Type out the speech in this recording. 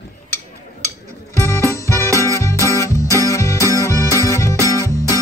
(no speech)